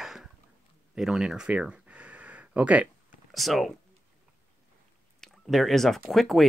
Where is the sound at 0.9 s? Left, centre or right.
Centre.